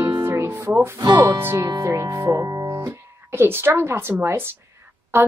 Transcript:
3, 4, 4, 2, 3, 4. Okay, strumming pattern wise,